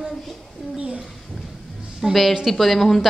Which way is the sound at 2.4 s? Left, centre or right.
Centre.